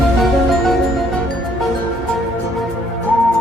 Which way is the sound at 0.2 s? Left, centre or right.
Centre.